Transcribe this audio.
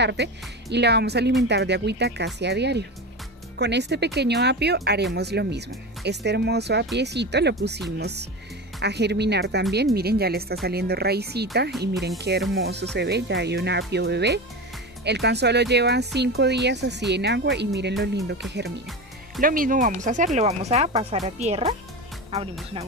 Y la vamos a alimentar de agüita casi a diario. Con este pequeño apio haremos lo mismo. Este hermoso apiecito lo pusimos a germinar también. Miren, ya le está saliendo raicita y miren qué hermoso se ve. Ya hay un apio bebé. Él tan solo lleva 5 días así en agua y miren lo lindo que germina. Lo mismo vamos a hacer, lo vamos a pasar a tierra. Abrimos una